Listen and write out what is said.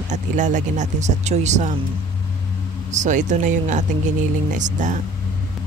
At ilalagay natin sa choy sum. So ito na yung ating giniling na isda.